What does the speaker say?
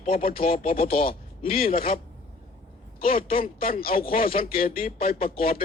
ปปชปปทนี่แหละครับ ก็ต้องตั้งเอาข้อสังเกตนี้ไปประกอบ